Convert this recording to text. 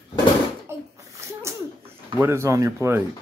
What is on your plate?